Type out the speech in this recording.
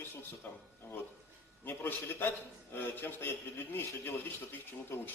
Трясутся там. Вот. Мне проще летать, чем стоять перед людьми, еще делать вид, что ты их чему-то учишь.